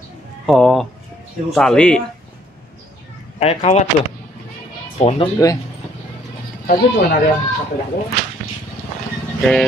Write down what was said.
Oh, tali. Kayak kawat tuh. Pondok deh. Tadi cuma ada yang sepeda doang. Oke.